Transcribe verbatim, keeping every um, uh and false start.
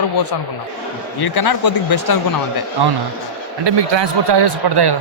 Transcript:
పోవచ్చు అనుకున్నాం. వీడికన్నా కొద్దిగా బెస్ట్ అనుకున్నాం అంతే. అవునా? అంటే మీకు ట్రాన్స్పోర్ట్ చార్జెస్ పడతాయి కదా?